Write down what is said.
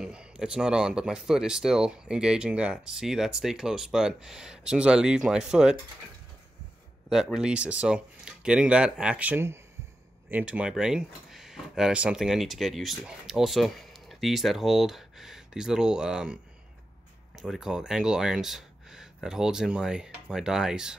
It's not on, but my foot is still engaging that. See, that stay close, but as soon as I leave my foot, that releases. So getting that action into my brain, that is something I need to get used to. Also, these that hold these little, what do you call it, angle irons that holds in my dies.